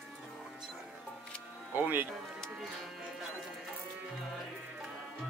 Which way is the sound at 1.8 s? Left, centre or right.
Right.